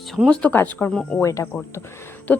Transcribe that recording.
সমস্ত কাজকর্ম ও এটা করতো। তো।